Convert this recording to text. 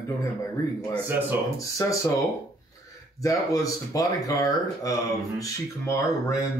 I don't have my reading glasses on. Sesso. That was the bodyguard of Shikamaru, who ran